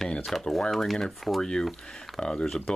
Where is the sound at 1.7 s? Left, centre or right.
Centre.